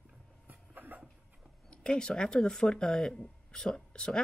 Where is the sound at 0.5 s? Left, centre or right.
Right.